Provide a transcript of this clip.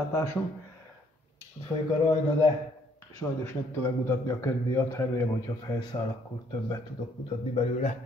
Látásom. Ott folyik a rajna, de sajnos nem tudom megmutatni a köd miatt, remélem, hogyha felszáll, akkor többet tudok mutatni belőle.